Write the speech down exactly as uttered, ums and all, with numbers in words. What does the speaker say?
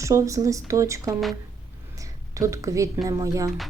З листочками. Тут квітне моя.